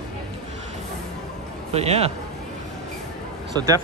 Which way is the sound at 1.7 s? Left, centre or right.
Centre.